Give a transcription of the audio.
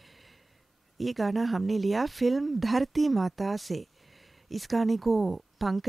ये गाना हमने लिया फिल्म धरती माता से। इस गाने को पंकज।